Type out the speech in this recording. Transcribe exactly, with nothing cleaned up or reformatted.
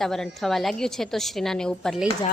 વાતાવરણ થવા લાગ્યું છે, તો શ્રીનાને ઉપર લઈ જાઓ.